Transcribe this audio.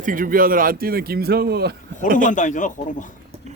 준비하느라 안 뛰는 김성우. 걸어만 다니잖아, 걸어만.